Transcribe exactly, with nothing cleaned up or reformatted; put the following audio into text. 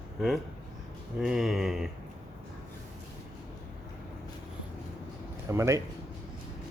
Ừ. Ừ. ทำมาได้。